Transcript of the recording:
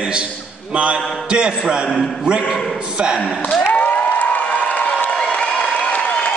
My dear friend, Rick Fenn.